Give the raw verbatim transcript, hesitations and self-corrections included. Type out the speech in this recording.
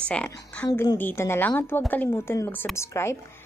Hanggang dito na lang at huwag kalimutan mag-subscribe.